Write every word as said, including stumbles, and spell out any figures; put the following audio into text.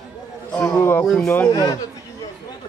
Siko bakunda nde.